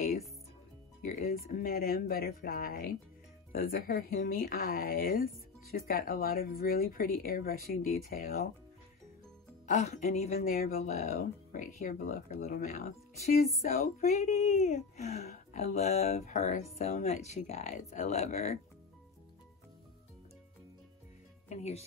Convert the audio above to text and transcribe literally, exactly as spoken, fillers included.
Here is Madame Butterfly. Those are her Humi eyes. She's got a lot of really pretty airbrushing detail. Oh, and even there below, right here below her little mouth. She's so pretty. I love her so much, you guys. I love her. And here she